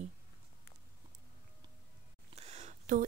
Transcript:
তো।